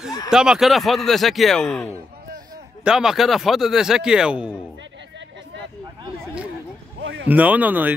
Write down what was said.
Tá marcando a falta do Ezequiel. Tá marcando a falta do Ezequiel. Não, não, não.